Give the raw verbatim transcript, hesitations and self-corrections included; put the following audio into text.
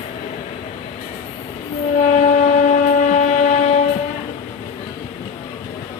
(no speech)